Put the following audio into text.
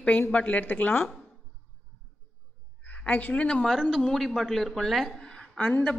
Paint பாட்டில் எடுத்துக்கலாம். Actually இந்த மருந்து மூடி பாட்டில் இருக்கும்ல, அந்த